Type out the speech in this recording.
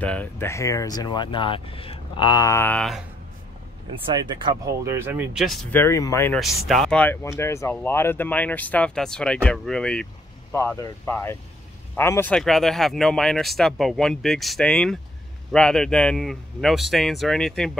The hairs and whatnot. Inside the cup holders. I mean, just very minor stuff. But when there's a lot of the minor stuff, that's what I get really bothered by. I almost like rather have no minor stuff but one big stain rather than no stains or anything.